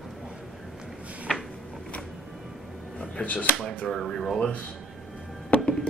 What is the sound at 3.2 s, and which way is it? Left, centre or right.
Speech, left.